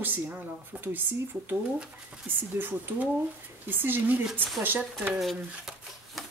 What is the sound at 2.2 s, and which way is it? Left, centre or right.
Speech, right.